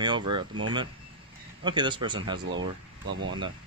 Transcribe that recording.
Me over at the moment. Okay, this person has a lower level on that.